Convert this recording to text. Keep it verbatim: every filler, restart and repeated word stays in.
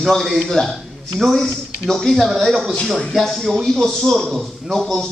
No agrediéndola, sino es lo que es la verdadera oposición, que hace oídos sordos, no.